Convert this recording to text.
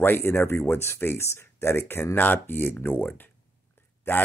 Right in everyone's face that it cannot be ignored.